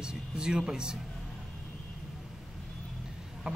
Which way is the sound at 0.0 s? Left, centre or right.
Centre.